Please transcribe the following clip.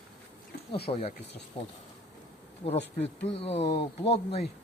Ну що, якість розплоду? Розплід плодний.